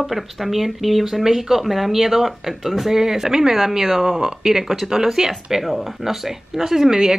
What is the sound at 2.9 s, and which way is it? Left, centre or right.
Speech, centre.